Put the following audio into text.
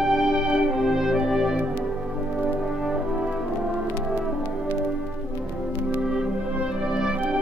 (no speech)